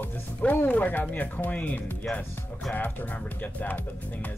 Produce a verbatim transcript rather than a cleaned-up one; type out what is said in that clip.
This is, oh, I got me a coin. Yes. Okay, I have to remember to get that. But the thing is,